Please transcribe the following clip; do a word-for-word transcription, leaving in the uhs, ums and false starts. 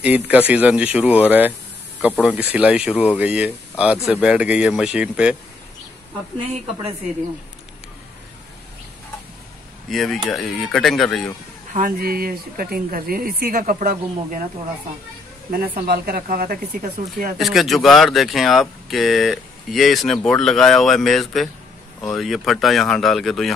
ईद का सीजन जी शुरू हो रहा है, कपड़ों की सिलाई शुरू हो गई है, आज से बैठ गई है मशीन पे। अपने ही कपड़े सी रही हूँ। ये भी क्या, ये कटिंग कर रही हो? हाँ जी, ये कटिंग कर रही हूँ। इसी का कपड़ा गुम हो गया ना थोड़ा सा, मैंने संभाल कर रखा हुआ था, किसी का सूट सिया था ना उसमें से। इसके जुगाड़ देखें आप कि ये इसने बोर्ड लगाया हुआ है मेज पे और ये फट्टा यहाँ डाल के तो यहाँ।